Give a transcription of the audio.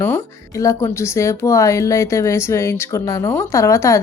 ఇలా కొంచెం సేపు ఆయిల్లో అయితే వేసి వేయించుకున్నాను. తర్వాత.